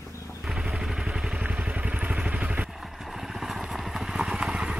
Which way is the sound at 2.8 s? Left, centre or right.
Centre.